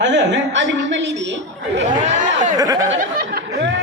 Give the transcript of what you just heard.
ಅದೇನೆ? ಅದು ನಿಮ್ಮಲ್ಲಿ ಇದೆಯೇ?